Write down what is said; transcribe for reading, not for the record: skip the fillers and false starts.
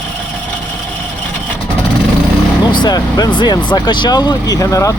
Ну все, бензин закачало і генератор.